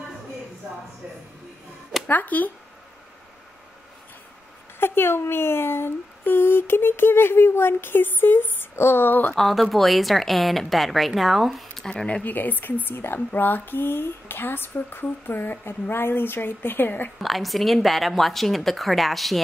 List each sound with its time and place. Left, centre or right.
2.0 s speech: left
4.7 s a woman's voice: left
9.3 s a woman's voice: centre
12.1 s a woman's voice: left
17.2 s a woman's voice: centre